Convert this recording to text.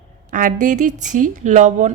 আর দিয়ে দিচ্ছি লবণ।